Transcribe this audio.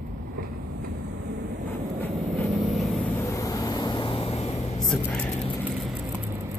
Super.